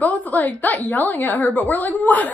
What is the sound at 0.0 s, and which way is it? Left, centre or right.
A woman's voice, left.